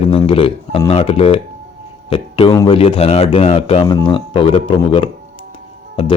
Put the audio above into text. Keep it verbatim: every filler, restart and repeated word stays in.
െങ്കിൽ അന്നാട്ടിലെ ഏറ്റവും വലിയ ധനാഢ്യനാക്കാമെന്ന് പൗരപ്രമുഖർ.